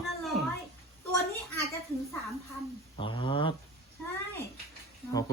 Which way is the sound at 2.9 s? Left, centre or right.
Centre.